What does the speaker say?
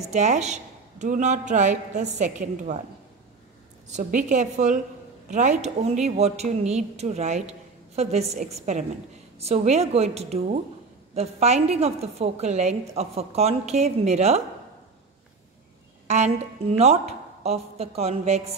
Dash, do not write the second one. So be careful, write only what you need to write for this experiment. So we are going to do the finding of the focal length of a concave mirror and not of the convex.